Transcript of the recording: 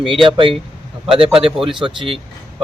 మీడియాపై పదే పదే పోలీసు వచ్చి.